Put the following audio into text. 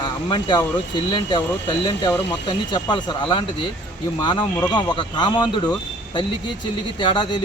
అమ్మంటే ఎవరు, చెల్లంటే ఎవరు, తల్లి అంటే ఎవరు, మొత్తం అన్నీ చెప్పాలి సార్. అలాంటిది ఈ మానవ మృగం ఒక కామాంధుడు తల్లికి చెల్లికి తేడా.